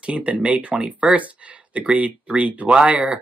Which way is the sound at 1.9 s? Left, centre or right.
Right.